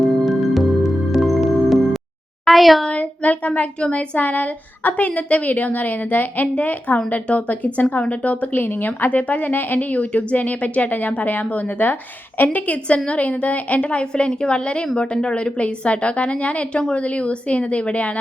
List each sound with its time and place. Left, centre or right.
0.0 s music: centre
2.5 s a woman's voice: centre
2.9 s speech: left
4.2 s a woman's voice: left